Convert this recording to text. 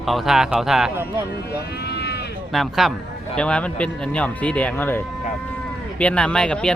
เขาทาเขาทา น้ำค่ำจังว่ามันเป็นอันย่อมสีแดงมาเลย ครับ เปลี่ยนน้ำไหมกับเปลี่ยน